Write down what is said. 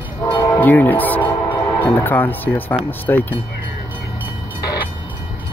Units in the Consi, if I'm not mistaken.